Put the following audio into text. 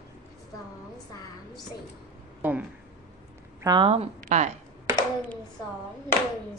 สองสามสี่ พร้อม ไป หนึ่งสองหนึ่ง